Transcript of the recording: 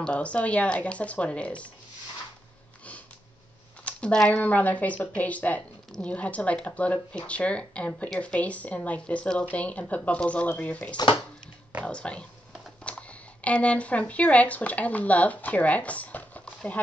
So yeah, I guess that's what it is. But I remember on their Facebook page that you had to like upload a picture and put your face in like this little thing and put bubbles all over your face. That was funny. And then from Purex, which I love Purex, they have